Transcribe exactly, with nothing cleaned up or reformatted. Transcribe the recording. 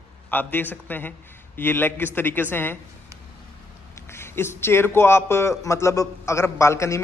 आप देख सकते हैं ये लेग किस तरीके से हैं। इस चेयर को आप मतलब अगर बालकनी में।